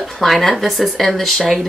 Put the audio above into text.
Liner. This is in the shade